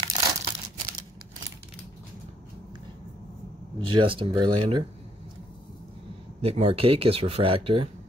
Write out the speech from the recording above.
Justin Verlander. Nick Markakis refractor.